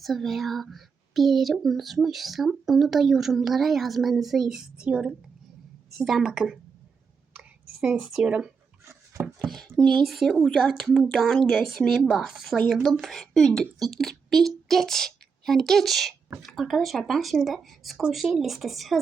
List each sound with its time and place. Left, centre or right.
0.0 s speech: centre
6.1 s speech: centre
7.9 s speech: centre
9.4 s a woman's voice: centre